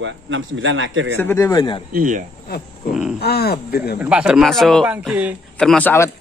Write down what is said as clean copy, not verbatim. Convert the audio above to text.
69 akhir kan. Sepeda banyak. Iya. Abit ya. Termasuk awet.